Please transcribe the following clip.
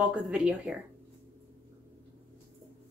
Bulk of the video here.